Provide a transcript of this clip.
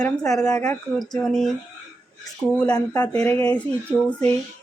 సరదాగా కూర్చొని స్కూల్ అంతా తిరిగేసి చూసి.